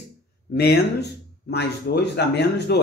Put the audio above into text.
Menos mais 2 dá menos 2.